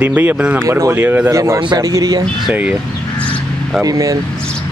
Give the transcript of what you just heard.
भाई अपना नंबर बोलिएगा जरा। ये नॉन पेडिग्री है। सही है। फीमेल।